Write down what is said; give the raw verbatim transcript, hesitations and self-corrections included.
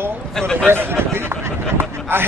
For the rest of the week. I